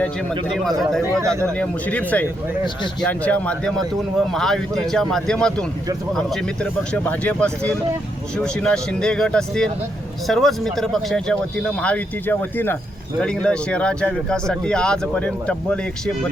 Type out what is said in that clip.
चे मंत्री माझं दैवत आदरणीय मुश्रीफ साहेब यांच्या माध्यमातून व महायुतीच्या माध्यमातून आमचे मित्रपक्ष भाजप असतील, शिवसेना शिंदे गट असतील, सर्वच मित्रपक्षाच्या वतीनं, महायुतीच्या वतीनं गडहिंग्लज शहराच्या विकासासाठी आजपर्यंत तब्बल 132.